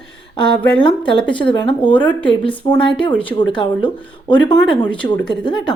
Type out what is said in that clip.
വെള്ളം തിളപ്പിച്ചത് വേണം. ഓരോ ടേബിൾ സ്പൂണായിട്ടേ ഒഴിച്ചു കൊടുക്കാവുള്ളൂ, ഒരുപാട് അങ്ങ് ഒഴിച്ചു കൊടുക്കരുത് കേട്ടോ.